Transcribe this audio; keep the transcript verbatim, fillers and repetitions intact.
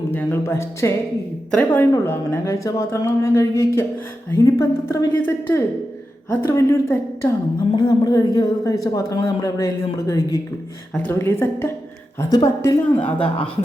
ഞങ്ങൾ പക്ഷേ ഇത്രേ പറയുന്നുള്ളൂ, അവനാൻ കഴിച്ച പാത്രങ്ങൾ അവനാൻ കഴുകി വയ്ക്കുക. അതിനിപ്പോൾ എന്തത്ര വലിയ തെറ്റ്? അത്ര വലിയൊരു തെറ്റാണോ? നമ്മൾ നമ്മൾ കഴുകി കഴിച്ച പാത്രങ്ങൾ നമ്മളെവിടെയായാലും നമ്മൾ കഴുകി വയ്ക്കും. അത്ര വലിയ തെറ്റാ? അത് പറ്റില്ല. അതാ.